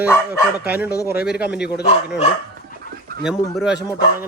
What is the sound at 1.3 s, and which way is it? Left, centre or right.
Speech, centre.